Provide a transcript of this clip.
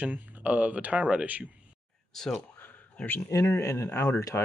Of a tie rod issue. So there's an inner and an outer tie.